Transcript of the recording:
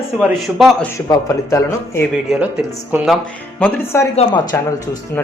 వారి శుభ అశుభ ఫలితాలను ఈ వీడియోలో తెలుసుకుందాం. మొదటిసారిగా మా ఛానల్ చూస్తున్న